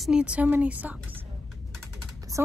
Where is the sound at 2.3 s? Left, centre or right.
Centre.